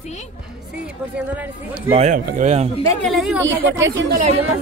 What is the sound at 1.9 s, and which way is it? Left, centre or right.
Speech, right.